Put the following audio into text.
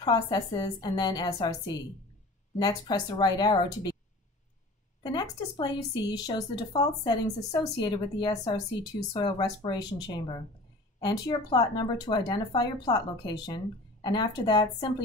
Processes, and then SRC. Next, press the right arrow to begin. The next display you see shows the default settings associated with the SRC2 soil respiration chamber. Enter your plot number to identify your plot location, and after that, simply